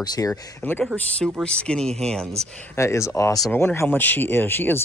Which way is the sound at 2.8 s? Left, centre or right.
Left.